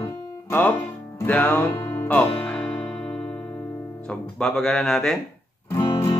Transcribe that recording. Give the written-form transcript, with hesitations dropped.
Up, down, up. So, babagalan natin.